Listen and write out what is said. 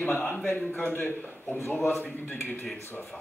Die man anwenden könnte, um sowas wie Integrität zu erfassen.